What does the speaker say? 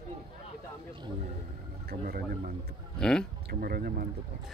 Kameranya mantep. Kameranya mantep.